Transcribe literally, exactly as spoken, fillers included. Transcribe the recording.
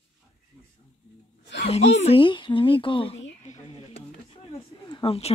Let me see. Let me go. I'm trying.